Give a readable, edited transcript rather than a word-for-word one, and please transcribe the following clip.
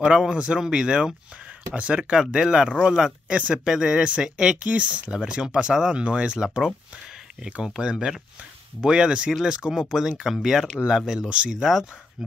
Ahora vamos a hacer un video acerca de la Roland SPD-SX, la versión pasada, no es la Pro. Como pueden ver, voy a decirles cómo pueden cambiar la velocidad.